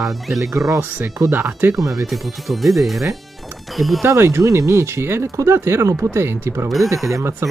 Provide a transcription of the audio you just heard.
delle grosse codate, come avete potuto vedere, e buttava giù i nemici. E le codate erano potenti, però vedete che li ammazzava.